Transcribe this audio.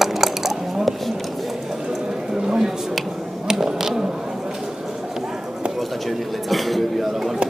პროსტა ჩემი ყლე წამდებები არა ვარ.